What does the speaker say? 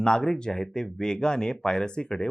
नागरिक जे आहेत ते वेगाने पायरसीकडे.